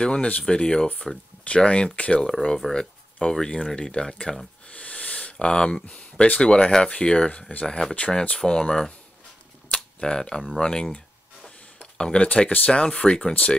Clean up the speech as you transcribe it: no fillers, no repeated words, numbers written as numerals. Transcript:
Doing this video for Giant Killer over at overunity.com. Basically what I have here is I have a transformer that I'm running. I'm going to take a sound frequency.